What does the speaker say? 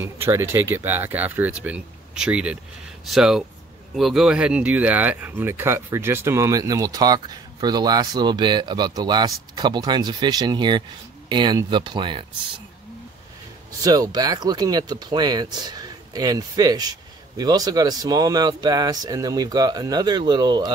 Try to take it back after it's been treated. So we'll go ahead and do that. I'm going to cut for just a moment, and then we'll talk for the last little bit about the last couple kinds of fish in here and the plants. So back looking at the plants and fish, we've also got a smallmouth bass, and then we've got another little